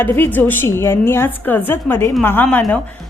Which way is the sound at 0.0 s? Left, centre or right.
Left.